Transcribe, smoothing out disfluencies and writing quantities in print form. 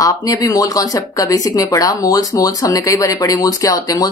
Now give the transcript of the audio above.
आपने अभी mole concept का बेसिक में पढ़ा, मोल्स हमने कई बार पढ़े, मोल्स क्या होते हैं। मोल्स।